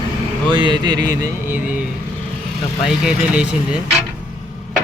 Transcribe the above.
ఓ ఇది అయితే ఇరిగింది, ఇది పైకి అయితే లేచింది.